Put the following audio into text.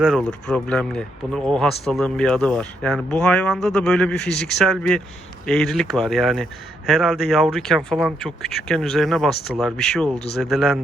Olur, problemli. Bunu o hastalığın bir adı var. Yani bu hayvanda da böyle bir fiziksel bir eğrilik var. Yani herhalde yavruyken falan çok küçükken üzerine bastılar. Bir şey oldu, zedelendi.